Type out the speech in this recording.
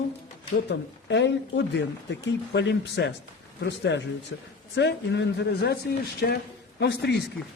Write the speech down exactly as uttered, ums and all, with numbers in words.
Що там L один, такий палімпсест простежується. Це інвентаризація ще австрійських.